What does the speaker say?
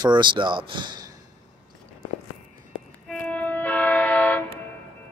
For a stop.